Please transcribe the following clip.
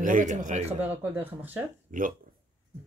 לא בעצם יכולה להתחבר הכל דרך המחשב? לא.